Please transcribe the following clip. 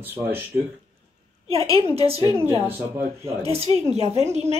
Zwei Stück. Ja, eben, deswegen ja. Denn ist er bald pleite. Deswegen ja, wenn die